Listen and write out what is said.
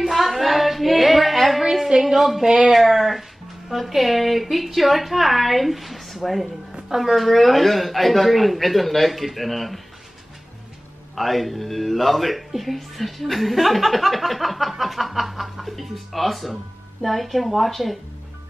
Not match me for every single bear. Okay, picture time. I'm sweating. A maroon and green. I don't like it, and I love it. You're such a loser. This is awesome. Now you can watch it.